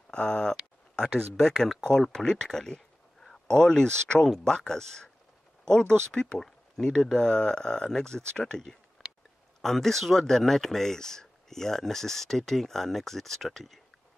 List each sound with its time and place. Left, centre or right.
0.1 s speech: left
9.0 s oink: centre
9.6 s speech: centre